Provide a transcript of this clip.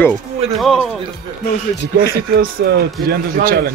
Go. No, because it was to the end of the challenge.